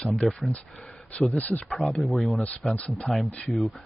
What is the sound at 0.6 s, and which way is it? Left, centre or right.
Speech, left.